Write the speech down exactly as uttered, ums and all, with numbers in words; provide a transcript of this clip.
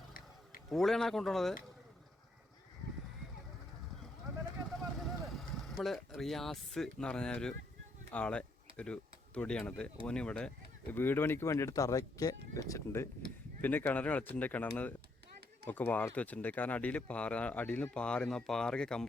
പൂളയാണ് കൊണ്ടുപോണത്. നമ്മൾ റിയാസ് എന്ന് പറഞ്ഞ ഒരു ആളെ ഒരു തൊടിയാണത്. ഓനിവിടെ വീട് പണിക്ക് വേണ്ടിയിട്ട് തറയ്ക്ക് വെച്ചിട്ടുണ്ട്. പിന്നെ കിണർ കളിച്ചിട്ടുണ്ട്. കിണറിന് ഒക്കെ വാർത്ത് വെച്ചിട്ടുണ്ട്. കാരണം അടിയിൽ പാറ, അടിയിൽ നിന്ന് പാറുന്ന പാറയ്ക്ക് കം.